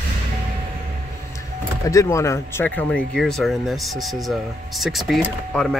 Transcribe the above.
I did want to check how many gears are in this. This is a 6-speed automatic.